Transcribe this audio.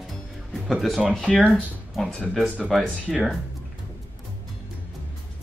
We put this on here, onto this device here.